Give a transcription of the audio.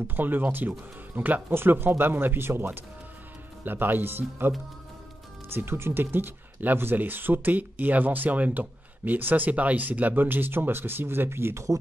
Prendre le ventilo. Donc là, on se le prend, bam, on appuie sur droite. Là, pareil ici, hop, c'est toute une technique. Là, vous allez sauter et avancer en même temps. Mais ça, c'est pareil, c'est de la bonne gestion parce que si vous appuyez trop